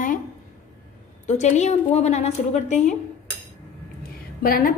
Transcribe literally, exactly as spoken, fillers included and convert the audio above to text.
है। तो चलिए हम पोहा बनाना शुरू करते हैं। बनाना।